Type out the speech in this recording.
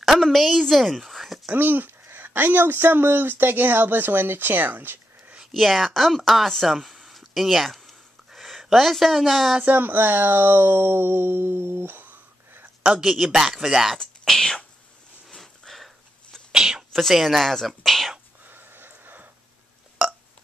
I'm amazing. I mean, I know some moves that can help us win the challenge. Yeah, I'm awesome. And yeah. Well, that's not awesome. Well, I'll get you back for that. For saying awesome.